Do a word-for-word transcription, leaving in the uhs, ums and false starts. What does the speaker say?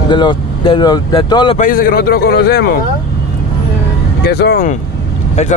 De los, de los, de todos los países que nosotros conocemos, que son El